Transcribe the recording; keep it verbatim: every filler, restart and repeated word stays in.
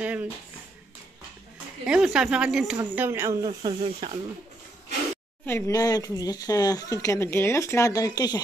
ايوا صافي غادي نتغداو ونعاودو نخرجوا ان شاء الله. البنات وجدت أختي قلت لها ما ديريلاش لا حتى شي.